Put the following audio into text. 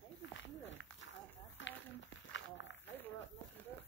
They was good. I told them, they were up making.